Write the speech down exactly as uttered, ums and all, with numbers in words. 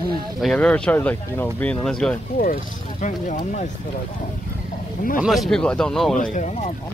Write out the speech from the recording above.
Like, have you ever tried, like, you know, being a nice guy? Of course. Yeah, I'm nice to like. I'm nice, I'm nice to people I don't know. Like, I'm nice to, I'm, I'm